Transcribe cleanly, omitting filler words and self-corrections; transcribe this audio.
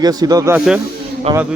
সিদ্ধার্থ আছে, আমরা।